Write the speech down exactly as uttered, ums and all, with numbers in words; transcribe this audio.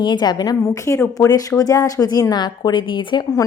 নিয়ে যাবে না, মুখের ওপরে সোজাসুজি না করে দিয়েছে।